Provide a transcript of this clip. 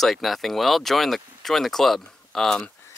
Like nothing. Well, join the club.